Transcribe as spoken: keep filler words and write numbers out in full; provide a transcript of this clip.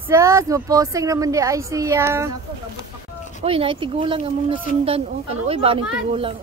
Sus, maposing naman di ay siya. Uy, naitigulang among nasundan oh. Kaluoy ba ning tigulang?